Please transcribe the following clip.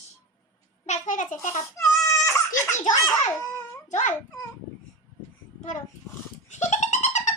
ব্যাস, হয়ে গেছে প্যাক আপ। কি কি? জল, জল, জল ধরো।